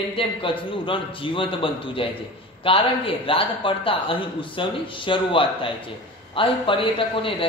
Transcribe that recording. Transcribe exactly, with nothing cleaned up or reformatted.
તેમ કચ્છનું રણ જીવંત બનતું જાય છે, કારણ કે રાત પડતા અહીં ઉત્સવની શરૂઆત થાય છે. અહીં પર્યટકોને.